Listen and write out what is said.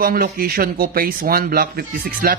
Ang location ko, Phase 1, Block 56, Lot